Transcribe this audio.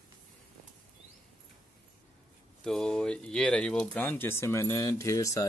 तो ये रही वो ब्रांच जिससे मैंने ढेर सारे।